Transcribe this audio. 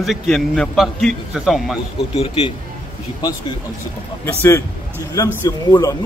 Qui n'est pas qui, c'est ça on mange. Autorité, je pense qu'on ne se comprend pas. Monsieur, tu aimes ces mots-là.